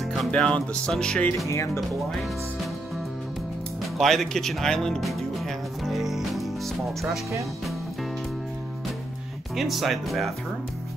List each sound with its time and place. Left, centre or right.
0.0 s music: centre
0.3 s speech: centre
1.8 s speech: centre
4.0 s speech: centre
7.0 s speech: right
9.6 s speech: centre